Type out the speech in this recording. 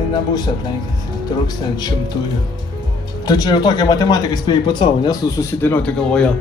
Nebūsiu aplenkęs, trūks ten šimtųjų. Tu čia jau tokią matematiką spėjai pats savo, ne, susidėlioti galvoje.